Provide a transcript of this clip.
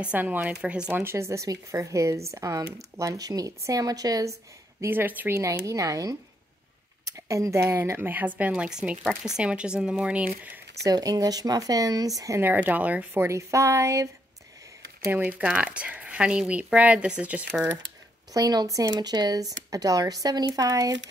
My son wanted for his lunches this week for his lunch meat sandwiches. These are $3.99. And then my husband likes to make breakfast sandwiches in the morning. So English muffins, and they're $1.45. Then we've got honey wheat bread. This is just for plain old sandwiches, $1.75.